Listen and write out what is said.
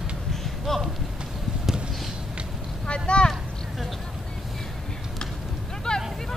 Одна.